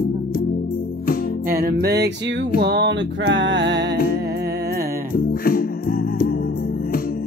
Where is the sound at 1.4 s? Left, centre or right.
Right.